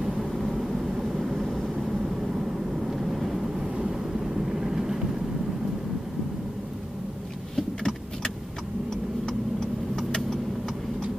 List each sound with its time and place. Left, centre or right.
0.0 s vehicle: centre
3.6 s vehicle: right
7.5 s vehicle: centre